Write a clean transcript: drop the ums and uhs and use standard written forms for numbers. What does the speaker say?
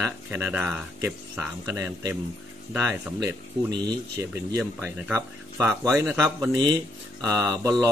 แคนาดาเก็บ 3 คะแนนเต็มได้สำเร็จคู่นี้เชียร์เบลเยียมไปนะครับ ฝากไว้นะครับวันนี้ บอล